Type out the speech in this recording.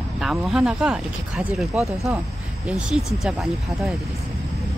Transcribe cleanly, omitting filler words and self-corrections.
나무 하나가 이렇게 가지를 뻗어서 얘 씨 진짜 많이 받아야 되겠어요.